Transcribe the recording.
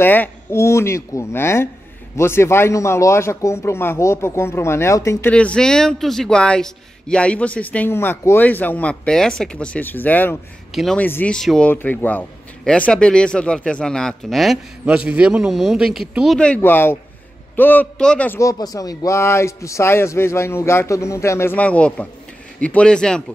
É único, né? Você vai numa loja, compra uma roupa, compra um anel, tem 300 iguais. E aí vocês têm uma coisa, uma peça que vocês fizeram, que não existe outra igual. Essa é a beleza do artesanato, né? Nós vivemos num mundo em que tudo é igual. Todas as roupas são iguais, tu sai, às vezes vai num lugar, todo mundo tem a mesma roupa. E, por exemplo,